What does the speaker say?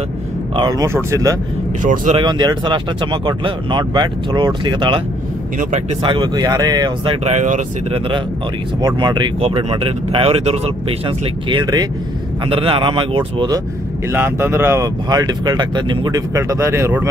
Almost ಓಡಿಸಿದ್ಲ. ಇಷ್ಟು ಓಡಿಸಿದ್ರಾಗ ಒಂದು 2 ಸಲ ಅಷ್ಟ ಚಮಕ್ ಕೊಟ್ಲು. Not bad, ಚಲೋ ಓಡಿಸ್ಲಿಕತ್ತಾಳ. ಇನ್ನೂ ಪ್ರಾಕ್ಟೀಸ್ ಆಗಬೇಕು. ಯಾರೇ ಹೊಸದಾಗಿ ಡ್ರೈವರ್ಸ್ ಇದ್ರೆ ಅಂದ್ರೆ ಅವ್ರಿಗೆ ಸಪೋರ್ಟ್ ಮಾಡ್ರಿ, ಕೋಆಪ್ರೇಟ್ ಮಾಡ್ರಿ. ಡ್ರೈವರ್ ಇದ್ದವರು ಸ್ವಲ್ಪ ಪೇಷನ್ಸ್ಲಿ ಕೇಳ್ರಿ, ಅಂದ್ರೆ ಆರಾಮಾಗಿ ಓಡಿಸ್ಬೋದು. ಇಲ್ಲ ಅಂತಂದ್ರೆ ಭಾಳ ಡಿಫಿಕಲ್ಟ್ ಆಗ್ತದೆ, ನಿಮಗೂ ಡಿಫಿಕಲ್ಟ್ ಅದ. ರೋಡ್.